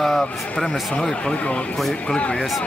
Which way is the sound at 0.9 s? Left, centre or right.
Centre.